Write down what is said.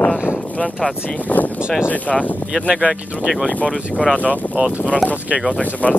Plantacji pszenżyta, jednego jak i drugiego, Liborius i Corrado od Wronkowskiego, także bardzo